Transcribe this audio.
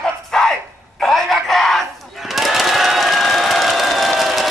高槻祭開幕です。